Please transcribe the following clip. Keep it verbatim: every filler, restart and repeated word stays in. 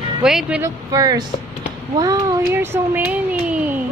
Wait, we look first. Wow, here's so many.